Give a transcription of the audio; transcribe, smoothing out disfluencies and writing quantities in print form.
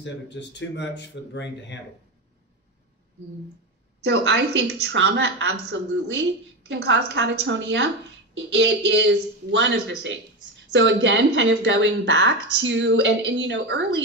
That are just too much for the brain to handle? So I think trauma absolutely can cause catatonia. It is one of the things. So again, kind of going back to, and you know, early